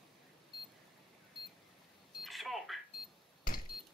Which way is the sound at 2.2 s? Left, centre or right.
Centre.